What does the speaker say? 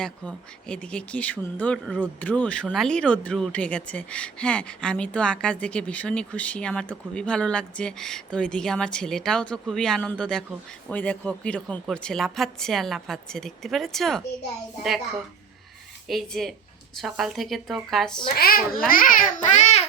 দেখো এদিকে কি সুন্দর রৌদ্র, সোনালি রৌদ্র উঠে গেছে। হ্যাঁ, আমি তো আকাশ দেখে ভীষণই খুশি, আমার তো খুবই ভালো লাগছে। তো ওইদিকে আমার ছেলেটাও তো খুবই আনন্দ, দেখো ওই দেখো কীরকম করছে, লাফাচ্ছে আর লাফাচ্ছে, দেখতে পেরেছো? দেখো এই যে সকাল থেকে তো কাজ করলাম, করার পরে।